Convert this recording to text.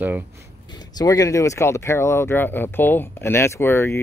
So we're going to do what's called a parallel pull, and that's where you